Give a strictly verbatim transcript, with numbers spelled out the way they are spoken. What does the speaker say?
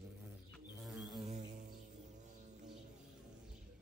(no speech)